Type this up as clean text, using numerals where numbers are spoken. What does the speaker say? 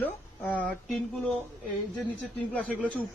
টিনগুলো, এই যে নিচের টিনগুলো আছে এগুলো হচ্ছে।